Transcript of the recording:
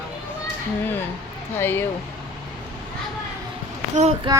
થાય એવું.